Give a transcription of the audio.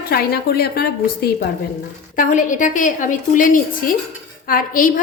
Try না করলে আপনারা বুঝতেই পারবেন না। তাহলে এটাকে আমি তুলে নিচ্ছি। আর এইভাবে।